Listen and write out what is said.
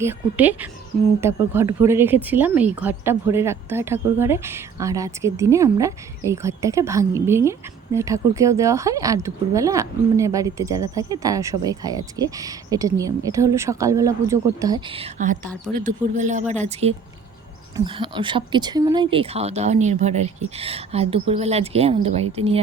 কুটে তারপর ঘট ভরে রেখেছিলাম। এই ঘরটা ভরে রাখতে হয় ঠাকুর ঘরে। আর আজকের দিনে আমরা এই ঘরটাকে ভেঙে ঠাকুরকেও দেওয়া হয়। আর দুপুরবেলা মানে বাড়িতে যারা থাকে তারা সবাই খায় আজকে, এটা নিয়ম। এটা হলো সকালবেলা পুজো করতে হয়। আর তারপরে দুপুরবেলা আবার আজকে সব কিছুই মনে হয় কি খাওয়া দাওয়া নির্ভর আর কি। আর দুপুরবেলা আজকে আমাদের বাড়িতে।